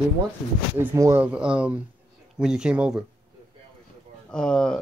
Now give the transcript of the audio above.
Didn't want to. It's more of when you came over.